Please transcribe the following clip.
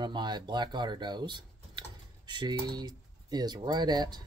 One of my black otter does. She is right at